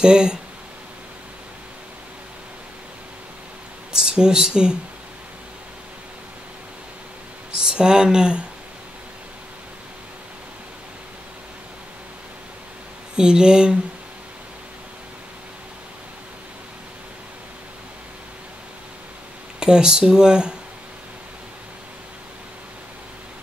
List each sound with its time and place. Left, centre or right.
0.0 s speech: centre
3.9 s speech: centre
7.5 s speech: centre
13.1 s speech: centre
19.6 s speech: centre